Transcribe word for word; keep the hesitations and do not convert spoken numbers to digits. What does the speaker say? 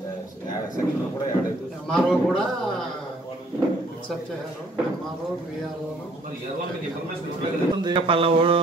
Section కూడా add అయిపోతుంది. MRO కూడా యాక్సెప్ట్ చేశారు. ఎంఆర్ఓ, విఆర్ఓలు. పల్ల.